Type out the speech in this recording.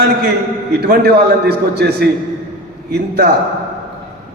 దానికి ఇటువంటి వాళ్ళని తీసుకొచ్చేసి ఇంత.